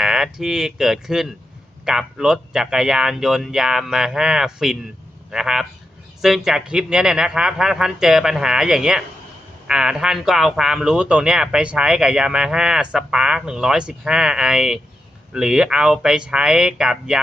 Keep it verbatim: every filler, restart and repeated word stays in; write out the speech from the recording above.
ที่เกิดขึ้นกับรถจักรยานยนต์ยามาฮ่าฟินนะครับ ซึ่งจากคลิปนี้เนี่ยนะครับ ถ้าท่านเจอปัญหาอย่างเงี้ย อ่าท่านก็เอาความรู้ตรงเนี้ยไปใช้กับ ยามาฮ่า Spark หนึ่งร้อยสิบห้า ไอ หรือเอาไปใช้กับยา